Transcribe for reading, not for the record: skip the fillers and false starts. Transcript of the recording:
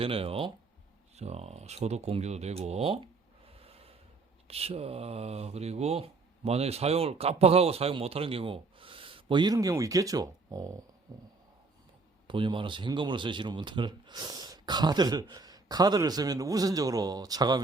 되네요. 자, 소득공제도 되고. 자, 그리고 만약에 사용을 깜빡하고 사용 못하는 경우, 뭐 이런 경우 있겠죠. 돈이 많아서 현금으로 쓰시는 분들 카드를 쓰면 우선적으로 차감이.